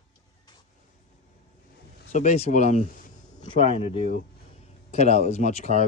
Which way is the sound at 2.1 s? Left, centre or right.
Left.